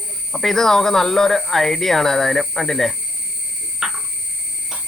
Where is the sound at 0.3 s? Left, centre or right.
Centre.